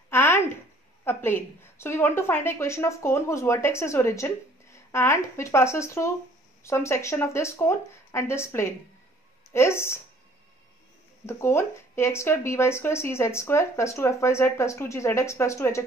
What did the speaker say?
And a plane. So we want to find the equation of cone whose vertex is origin and which passes through some section of this cone and this plane is the cone ax square by square cz square plus 2fyz plus 2gzx plus 2hx.